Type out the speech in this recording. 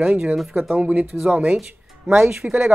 Grande, né? Não fica tão bonito visualmente, mas fica legal.